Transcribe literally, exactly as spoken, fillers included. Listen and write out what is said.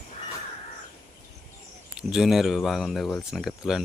Junior విభాగం దిగవలసిన గిత్తలు.